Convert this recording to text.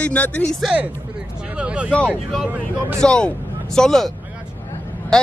Nothing he says. So look.